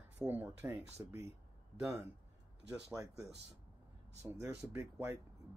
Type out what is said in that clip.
Four more tanks to be done just like this. So there's the big white.